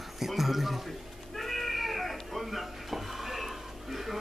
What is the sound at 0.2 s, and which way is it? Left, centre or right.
Speech, centre.